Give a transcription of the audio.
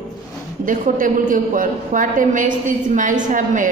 देखो टेबल के ऊपर। What a mess these mice have made.